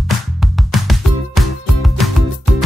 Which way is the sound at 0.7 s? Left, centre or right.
Centre.